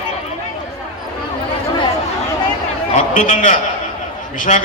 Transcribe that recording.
అద్భుతంగా విశాఖ.